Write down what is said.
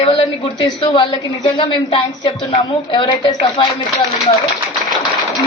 సేవలన్నీ గుర్తిస్తూ వాళ్ళకి నిజంగా మేము thanks చెప్తున్నాము, ఎవరైతే సఫాయి మిత్రాలు ఉన్నారో.